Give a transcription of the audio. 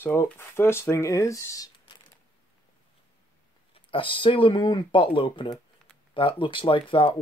So, first thing is a Sailor Moon bottle opener. That looks like that